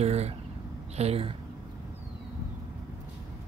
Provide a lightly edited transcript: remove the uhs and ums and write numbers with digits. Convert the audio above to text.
Later.